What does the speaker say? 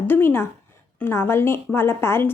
వద్దు మీనా, నా వల్లనే వాళ్ళ పేరెంట్స్.